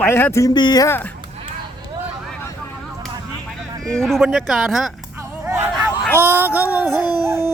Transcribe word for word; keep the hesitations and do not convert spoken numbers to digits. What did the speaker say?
ไปฮะทีมดีฮะ โอ้ดูบรรยากาศฮะ อ๋อครับโอ้โห